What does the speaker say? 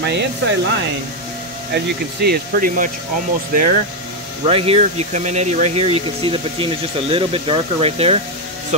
My inside line, as you can see, is pretty much almost there. Right here, if you come in, Eddie, right here, you can see the patina is just a little bit darker right there. So